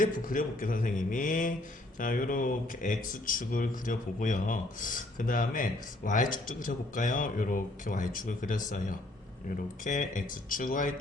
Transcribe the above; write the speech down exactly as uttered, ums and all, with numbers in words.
그래프 그려볼게요, 선생님이. 자, 요렇게 X축을 그려보고요. 그 다음에 Y축도 그려볼까요? 요렇게 Y축을 그렸어요. 요렇게 X축,